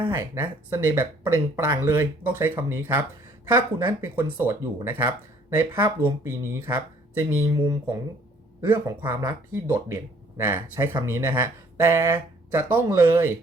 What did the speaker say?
นะเสน่ห์แบบเปล่งปลั่งเลยต้องใช้คำนี้ครับ ถ้าคุณนั้นเป็นคนโสดอยู่นะครับ ในภาพรวมปีนี้ครับ จะมีมุมของเรื่องของความรักที่โดดเด่นนะใช้คำนี้นะฮะแต่จะต้องเลย